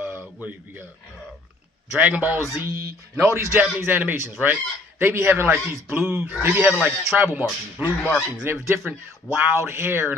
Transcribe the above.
What do you got? Dragon Ball Z, and all these Japanese animations, right? They be having like these blue, they be having like tribal markings, blue markings, and they have different wild hair and